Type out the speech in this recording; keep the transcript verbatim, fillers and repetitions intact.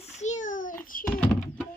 Shoe, shoe.